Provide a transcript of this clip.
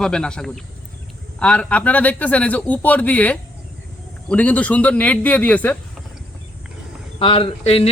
পাবেন আশা করি। আর আপনারা দেখতেছেন এই যে উপর দিয়ে উনি কিন্তু সুন্দর নেট দিয়ে দিয়েছে। আর এই।